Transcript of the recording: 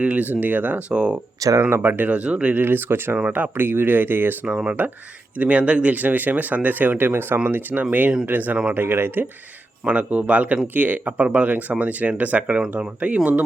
Release ఉంది కదా, so Charan birthday రోజు రిలీజ్కి వచ్చిన అనమాట. అప్పుడు ఈ వీడియో అయితే చేస్తున్నాను అనమాట. ఇది మీ అందరికీ తెలిసిన విషయమే. సంధ్య 70 మీకు సంబంధించిన మెయిన్ ఎంట్రన్స్ అనమాట. ఇక్కడైతే మనకు బాల్కనీకి, అప్పర్ బాల్కనీకి సంబంధించిన ఎంట్రన్స్ అక్కడే ఉంటుంది అనమాట. ఈ ముందు.